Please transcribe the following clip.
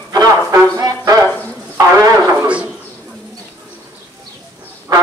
Grea pozită a omului.